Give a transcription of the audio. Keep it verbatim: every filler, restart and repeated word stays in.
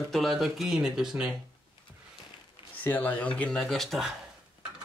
Tulee tuo kiinnitys, niin siellä on jonkinnäköistä.